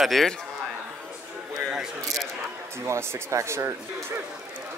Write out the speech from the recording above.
Dude. Do you want a six-pack shirt?